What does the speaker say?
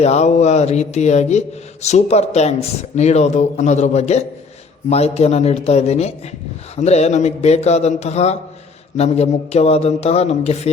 ಯಾವ ರೀತಿಯಾಗಿ super thanks ನೀಡೋದು ಅನ್ನೋದ್ರ ಬಗ್ಗೆ ಮಾಹಿತಿಯನ್ನು ನೀಡ್ತಾ ಇದ್ದೀನಿ. ಅಂದರೆ ನಮಗೆ ಬೇಕಾದಂತಹ, ನಮಗೆ ಮುಖ್ಯವಾದಂತಹ, ನಮಗೆ.